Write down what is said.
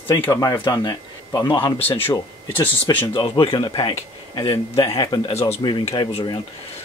Think I may have done that, but I'm not 100% sure. It's just suspicion that I was working on the pack and then that happened as I was moving cables around.